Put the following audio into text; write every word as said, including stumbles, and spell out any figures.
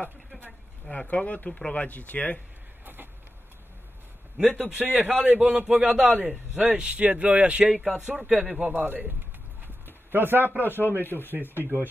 A kogo tu prowadzicie? My tu przyjechali, bo opowiadali, żeście dla Jasiejka córkę wychowali. To zapraszamy tu wszystkich gości.